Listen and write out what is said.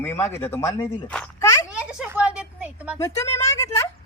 मी मागितलं तर मला नाही दिलं. काय? मी याच्याशिवाय कोणाला देत नाही तुम्हाला. मग तुम्ही मागितला?